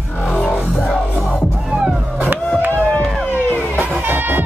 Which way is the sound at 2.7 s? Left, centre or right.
Left.